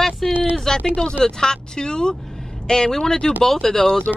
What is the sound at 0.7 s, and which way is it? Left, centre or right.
Speech, left.